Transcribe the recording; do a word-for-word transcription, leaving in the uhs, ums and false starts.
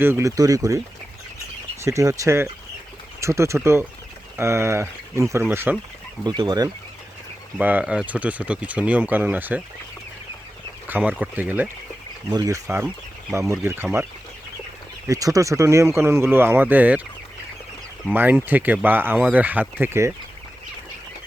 ভিডিওগুলি তৈরি করি সেটি হচ্ছে ছোট ছোট ইনফরমেশন বলতে পারেন, বা ছোট ছোট কিছু নিয়মকানুন আসে খামার করতে গেলে, মুরগির ফার্ম বা মুরগির খামার। এই ছোট ছোট নিয়মকানুনগুলো আমাদের মাইন্ড থেকে বা আমাদের হাত থেকে।